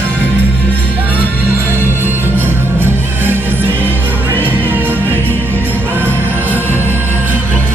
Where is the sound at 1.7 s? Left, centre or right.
Right.